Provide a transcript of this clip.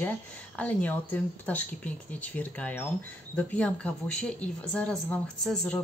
Ale nie o tym, ptaszki pięknie ćwierkają. Dopijam kawusie i zaraz Wam chcę zrobić.